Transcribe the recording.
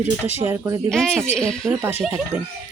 ভিডিওটা শেয়ার করে দিবেন, সাবস্ক্রাইব করে পাশে থাকবেন।